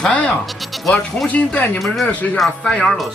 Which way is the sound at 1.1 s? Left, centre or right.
Left.